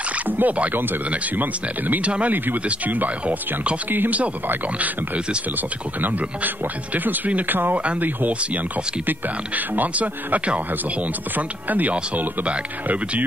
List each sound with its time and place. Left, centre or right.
0.4 s speech: right
3.9 s speech: right
4.5 s speech: right
7.7 s speech: right
9.8 s speech: right